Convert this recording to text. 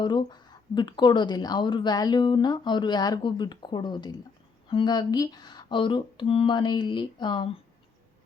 ಅವರು ಬಿಟ್ಕೊಡೋದಿಲ್ಲ. ಅವ್ರ ವ್ಯಾಲ್ಯೂನ ಅವರು ಯಾರಿಗೂ ಬಿಟ್ಕೊಡೋದಿಲ್ಲ. ಹಾಗಾಗಿ ಅವರು ತುಂಬಾ ಇಲ್ಲಿ.